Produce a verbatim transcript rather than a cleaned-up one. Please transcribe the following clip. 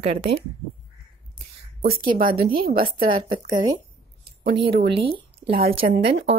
कर दें। उसके बाद उन्हें वस्त्र अर्पित करें। उन्हें रोली, लाल चंदन और।